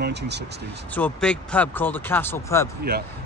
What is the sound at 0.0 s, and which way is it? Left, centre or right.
Speech, right.